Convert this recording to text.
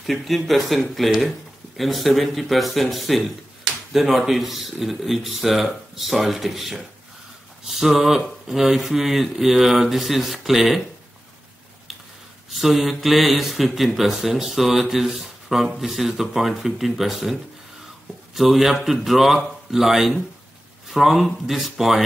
15% clay and 70% silt, then what is its soil texture? So if we this is clay, so your clay is 15%, so it is from this is the point 15%. So we have to draw line from this point.